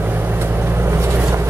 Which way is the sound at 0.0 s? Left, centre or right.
Right.